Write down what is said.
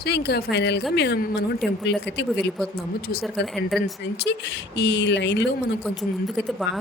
So ఇంకా ఫైనల్గా మనం టెంపుల్లోకి అయితే ఇప్పుడు వెళ్ళిపోతున్నాము. చూసారు కదా, ఎంట్రన్స్ నుంచి ఈ లైన్లో మనం కొంచెం ముందుకైతే బాగా.